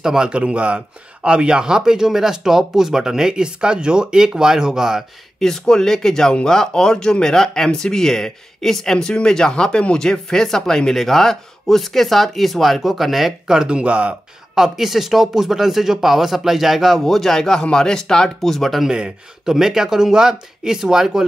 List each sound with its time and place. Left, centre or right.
0.0 s speech: centre
5.4 s speech: centre
13.5 s speech: centre
14.5 s speech: centre
18.9 s speech: centre